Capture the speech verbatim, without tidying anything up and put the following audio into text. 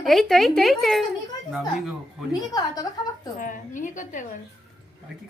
এই তো এই তো এই তো। না, আমি মিহি কর, তবে খাবার তো। হ্যাঁ, মিহি করতে পারে। আর কি।